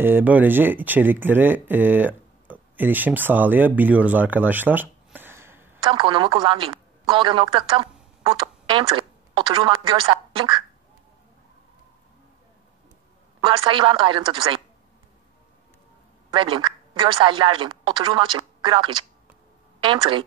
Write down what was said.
Böylece içeriklere erişim sağlayabiliyoruz arkadaşlar. Tam konumu kullan link. Google nokta tam. Buton. Enter. Oturuma görsel link. Varsayılan ayrıntı düzey. Web link. Görseller link. Oturum açın. Grafik. Entry.